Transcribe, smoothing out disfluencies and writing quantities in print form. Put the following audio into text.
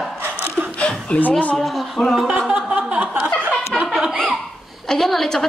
你好啦好啦好啦好啦。阿欣啊，你執一。